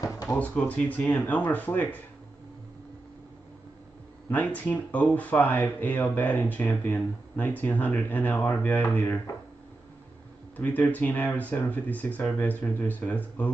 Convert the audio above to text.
Old school TTM. Elmer Flick. 1905 AL batting champion. 1900 NL RBI leader. 313 average, 756 RBIs, 330. So that's